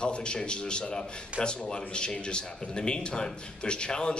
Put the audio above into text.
Health exchanges are set up, that's when a lot of these changes happen. In the meantime, there's challenges.